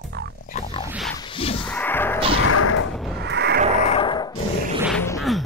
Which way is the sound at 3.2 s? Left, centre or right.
Right.